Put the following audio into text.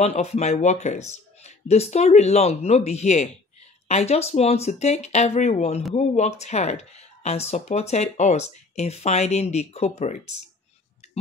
One of my workers. The story long, no be here. I just want to thank everyone who worked hard and supported us in finding the culprits.